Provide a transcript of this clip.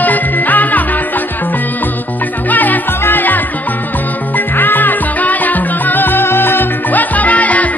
Ana m asọ gị asọ. Sọwa ya, sọwa ya, sọwa. Ah, sọwa ya, sọwa. O sọwa ya.